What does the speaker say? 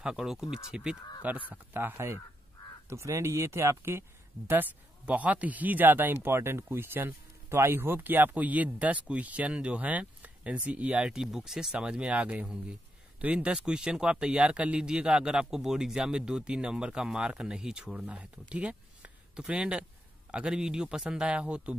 कणों को विक्षेपित कर सकता है। तो फ्रेंड ये थे आपके 10 बहुत ही ज़्यादा इंपॉर्टेंट क्वेश्चन। तो I hope कि आपको ये 10 क्वेश्चन जो हैं NCERT book से समझ में आ गए होंगे। तो इन 10 क्वेश्चन को आप तैयार कर लीजिएगा अगर आपको बोर्ड एग्जाम में 2-3 नंबर का मार्क नहीं छोड़ना है तो, ठीक है। तो फ्रेंड अगर वीडियो पसंद आया हो तो।